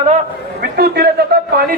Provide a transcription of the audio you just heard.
विद्युत दिलं जातं, पाणी.